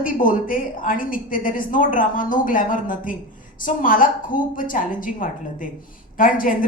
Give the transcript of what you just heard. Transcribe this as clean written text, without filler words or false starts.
ती बोलते आणि निघते. There is no drama, no glamour, nothing. So मला खूप चॅलेंजिंग वाटलं ते, कारण जनरली.